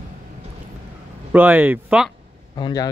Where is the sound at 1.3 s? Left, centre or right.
Centre.